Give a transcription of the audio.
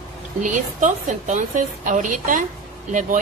Listos, entonces ahorita les voy